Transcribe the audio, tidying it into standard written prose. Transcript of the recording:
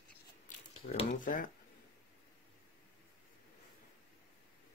Remove that.